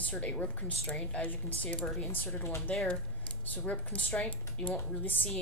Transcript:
Insert a rope constraint. As you can see, I've already inserted one there. So rope constraint, you won't really see